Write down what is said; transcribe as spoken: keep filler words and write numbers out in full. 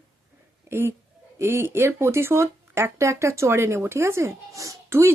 এই এই এর প্রতিশোধ একটা একটা চড়ে নেবো, ঠিক আছে? তুই।